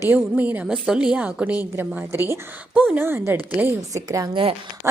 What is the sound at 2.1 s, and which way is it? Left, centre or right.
Speech, right.